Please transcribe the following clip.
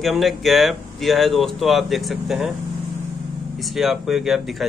हमने गैप दिया है दोस्तों, आप देख सकते हैं, इसलिए आपको ये गैप दिखाई।